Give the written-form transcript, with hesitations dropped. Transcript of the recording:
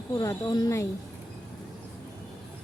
অপরাধ, অন্যায়।